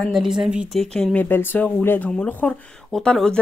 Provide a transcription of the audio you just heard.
عندنا les invités، كاين mes belles-sœurs ولادهم والآخر وطلعوا.